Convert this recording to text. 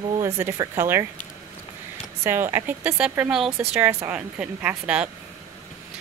Is a different color. So I picked this up for my little sister. I saw it and couldn't pass it up.